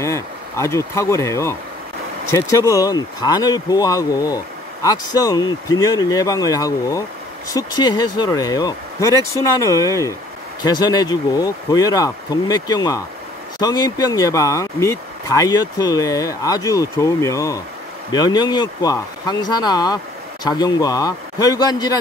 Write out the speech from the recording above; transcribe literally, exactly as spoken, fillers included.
아주 탁월해요. 재첩은 간을 보호하고 악성 빈혈 예방을 하고 숙취 해소를 해요. 혈액순환을 개선해주고 고혈압, 동맥경화, 성인병 예방 및 다이어트에 아주 좋으며 면역력과 항산화 작용과 혈관질환